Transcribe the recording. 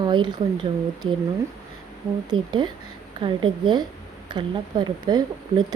Oil கொஞ்சம் ஊற்றிடணும். ஊற்றிட்டு கடுகு, கடலப்பருப்பு, உளுத்தம்.